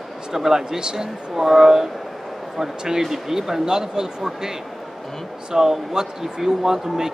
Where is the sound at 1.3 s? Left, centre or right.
Centre.